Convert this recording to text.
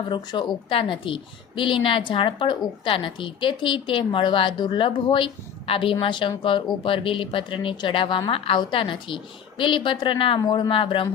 વૃક્ષો ઉગતા નથી. બીલીના ઝાડ પણ ઉગતા નથી, તેથી તે મળવા દુર્લભ હોય. આ ભીમાશંકર ઉપર બીલીપત્રને ચડાવવામાં આવતા નથી. બીલીપત્રના મૂળમાં બ્રહ્મ.